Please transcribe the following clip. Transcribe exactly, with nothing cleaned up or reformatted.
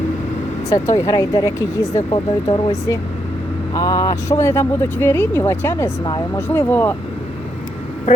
Це той грейдер, який їздив по одній дорозі. А що вони там будуть вирівнювати, я не знаю. Можливо,